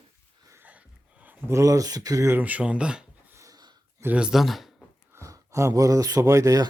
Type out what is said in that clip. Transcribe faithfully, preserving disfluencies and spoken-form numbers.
Buraları süpürüyorum şu anda. Birazdan. Ha, bu arada sobayı da yak.